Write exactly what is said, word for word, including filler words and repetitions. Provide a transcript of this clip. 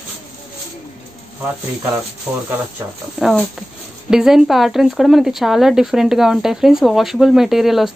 అలా three colour four colours chart. Okay, design patterns కూడా మనకి చాలా డిఫరెంట్గా ఉంటాయి friends. Washable material.